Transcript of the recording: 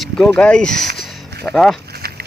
Go guys. Tara.